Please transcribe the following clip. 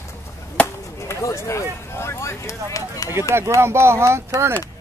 I get that ground ball, huh? Turn it.